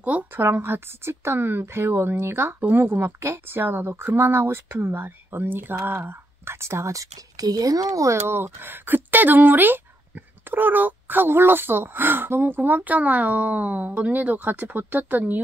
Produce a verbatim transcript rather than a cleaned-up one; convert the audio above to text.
저랑 같이 찍던 배우 언니가 너무 고맙게 지안아 너 그만하고 싶으면 말해. 언니가 같이 나가줄게. 이렇게 얘기해놓은 거예요. 그때 눈물이 또로록 하고 흘렀어. 너무 고맙잖아요. 언니도 같이 버텼던 이유.